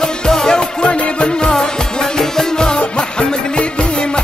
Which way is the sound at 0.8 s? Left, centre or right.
Left.